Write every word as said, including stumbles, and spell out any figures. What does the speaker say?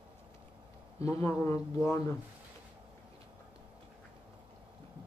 Mamma come buona.